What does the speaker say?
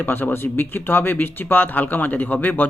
পাশাপাশি বিক্ষিপ্তভাবে বৃষ্টিপাত হালকা মাঝারি হবে।